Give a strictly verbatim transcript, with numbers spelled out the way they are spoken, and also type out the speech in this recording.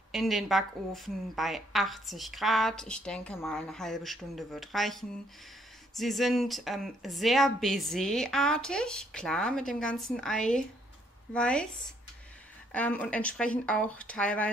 In den Backofen bei achtzig Grad. Ich denke mal, eine halbe Stunde wird reichen. Sie sind ähm, sehr Baiser-artig, klar, mit dem ganzen Eiweiß. Ähm, und entsprechend auch teilweise